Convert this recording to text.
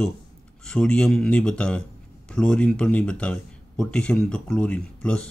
Sodium નહીં બતાવે, fluorine પણ નહીં બતાવે, પોટેશિયમ તો ક્લોરિન પ્લસ.